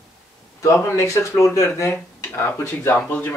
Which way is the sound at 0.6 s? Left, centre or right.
Left.